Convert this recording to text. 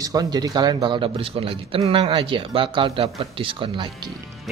Diskon, jadi kalian bakal dapat diskon lagi. Tenang aja, bakal dapat diskon lagi.